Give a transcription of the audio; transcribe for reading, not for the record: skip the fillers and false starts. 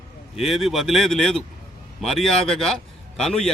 ఏది వదిలేది లేదు. మర్యాదగా తను.